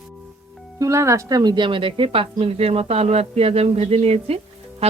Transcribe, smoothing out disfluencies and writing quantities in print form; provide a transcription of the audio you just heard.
চুলার আঁচটা মিডিয়ামে রেখে 5 মিনিটের মতো আলু আর পেঁয়াজ আমি ভেজে নিয়েছি।